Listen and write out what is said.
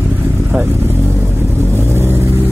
はい。